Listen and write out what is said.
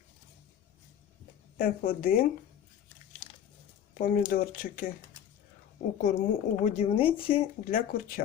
F1 помідорчики у корму у годівниці для курчат.